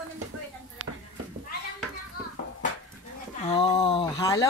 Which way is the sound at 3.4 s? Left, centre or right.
Centre.